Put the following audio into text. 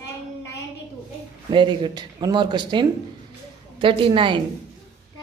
92. Very good. One more question. 39.